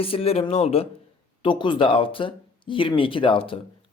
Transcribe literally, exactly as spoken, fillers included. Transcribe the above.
Kesirlerim ne oldu? dokuzda altı, yirmi ikide altı.